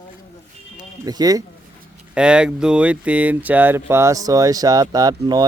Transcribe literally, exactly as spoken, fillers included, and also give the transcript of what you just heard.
দেখি, এক দুই তিন চার পাঁচ ছয় সাত আট নয়।